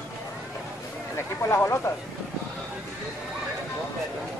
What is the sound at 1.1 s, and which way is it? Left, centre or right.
Speech, left.